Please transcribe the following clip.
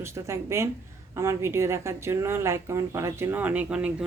সুস্থ থাকবেন। আমার ভিডিও দেখার জন্য, লাইক কমেন্ট করার জন্য অনেক অনেক।